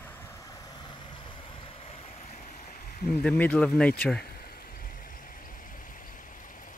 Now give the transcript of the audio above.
In the middle of nature.